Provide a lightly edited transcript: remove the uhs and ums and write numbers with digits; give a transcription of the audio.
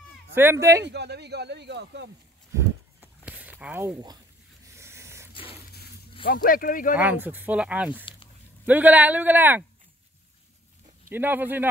Same thing? Let we go, let we go, let we go. Come. Ow. Come quick, let we go now. Ants, it's full of ants. Let me go down, let me go down. Enough is enough.